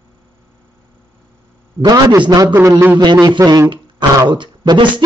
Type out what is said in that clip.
God is not going to leave anything out, but